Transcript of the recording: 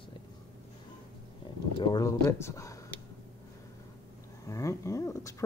See. Move it over a little bit. All right, yeah, it looks pretty.